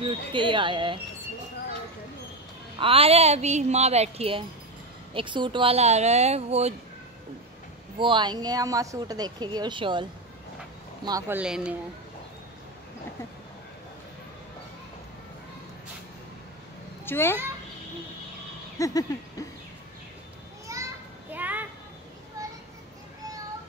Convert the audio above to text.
उठ के ही आया है, आ रहा है अभी, माँ बैठी है। एक सूट वाला आ रहा है, वो आएंगे या माँ सूट देखेगी और शॉल माँ को लेने हैं। चूहे क्या?